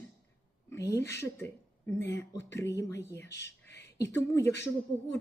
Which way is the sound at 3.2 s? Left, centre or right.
Left.